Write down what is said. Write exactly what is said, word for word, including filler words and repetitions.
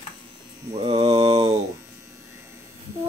Whoa.